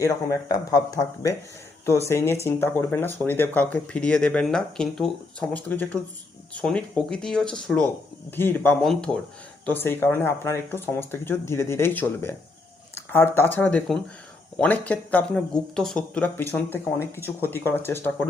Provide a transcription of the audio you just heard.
এরকম একটা ভাব থাকবে। তো সেই নিয়ে চিন্তা করবেন না, শনিদেব কাউকে ফিরিয়ে দেবেন না। কিন্তু সমস্ত কিছু একটু শনির প্রকৃতিই হচ্ছে স্লো, ধীর বা মন্থর। তো সেই কারণে আপনার একটু সমস্ত কিছু ধীরে ধীরেই চলবে। আর তাছাড়া দেখুন, অনেক ক্ষেত্রে আপনার গুপ্ত শত্রুরা পিছন থেকে অনেক কিছু ক্ষতি করার চেষ্টা করবে।